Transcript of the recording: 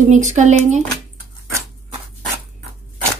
Mix कर लेंगे।